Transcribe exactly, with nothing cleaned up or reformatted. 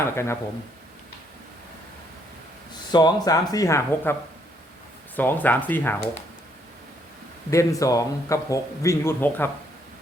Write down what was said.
แล้วกันครับผม สองสามสี่ห้าหกครับ สองสามสี่ห้าหก เด่นสองกับหกวิ่งรูดหกครับ